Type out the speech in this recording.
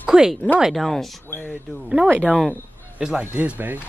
Quick, no it don't. I swear it do. No it don't. It's like this, babe.